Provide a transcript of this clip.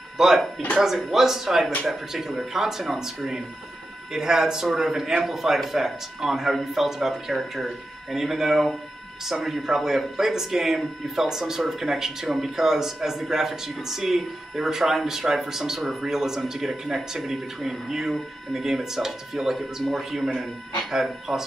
But because it was tied with that particular content on screen, it had sort of an amplified effect on how you felt about the character. And even though some of you probably haven't played this game, you felt some sort of connection to him because, as the graphics you could see, they were trying to strive for some sort of realism to get a connectivity between you and the game itself, to feel like it was more human and had